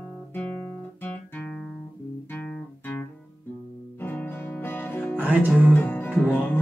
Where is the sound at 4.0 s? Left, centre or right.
Left.